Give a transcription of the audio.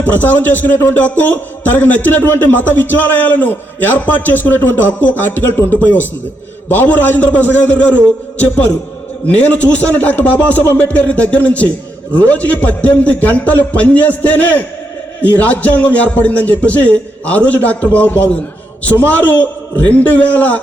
ప్రచారం చేసుకునేటువంటి హక్కు, తనకు నచ్చినటువంటి మత విద్యాలయాలను ఏర్పాటు చేసుకునేటువంటి హక్కు ఒక ఆర్టికల్ 25 వస్తుంది. బాబు రాజేంద్ర ప్రసాద్ గారు చెప్పారు, నేను చూశాను డాక్టర్ బాబాసాహెబ్ అంబేద్కర్ దగ్గర నుంచి రోజుకి 18 గంటలు పనిచేస్తేనే ఈ రాజ్యాంగం ఏర్పడిందని చెప్పేసి ఆ రోజు డాక్టర్ బాబు సుమారు 2000